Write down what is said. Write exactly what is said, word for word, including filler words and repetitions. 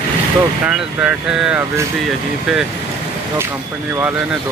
तो फ्रेंड्स बैठे हैं अभी भी यहीं पे, तो कंपनी वाले ने।